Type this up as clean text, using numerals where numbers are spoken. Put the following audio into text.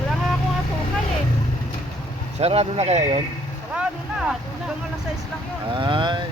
Wala nga akong asukal eh. Sarado na kaya yon? Sarado na. Hanggang alas 6 lang yun. Ay.